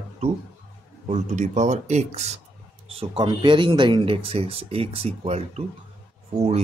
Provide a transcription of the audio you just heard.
2 whole to the power x. So comparing the indexes, x equal to 4.